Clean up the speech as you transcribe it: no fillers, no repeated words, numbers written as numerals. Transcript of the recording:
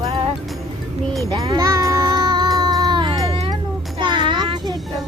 ว่า นี่ได้ ได้ ลูก จ๋า ชื่อ